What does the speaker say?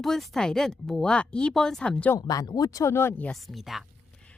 분 스타일은 모아 2번 3종 15,000원이었습니다.